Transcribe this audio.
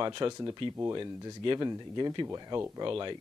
My trust in the people and just giving people help, bro. Like,